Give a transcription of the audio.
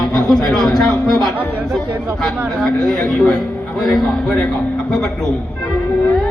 ขอบคุณพี่น้องชาวอำเภอบ้านดุง เสียงชัดเจนขอบคุณมากนะครับ เด้ออย่างนี้ไป อำเภอใดก่อนอำเภอใดก่อน อำเภอบ้านดุง